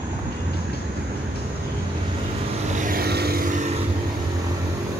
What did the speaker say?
(no speech)